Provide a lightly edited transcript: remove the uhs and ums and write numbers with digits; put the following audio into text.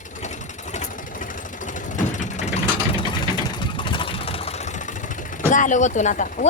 झालं वतून आता.